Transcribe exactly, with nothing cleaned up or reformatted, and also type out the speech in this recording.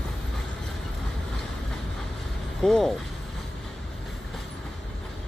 Cool.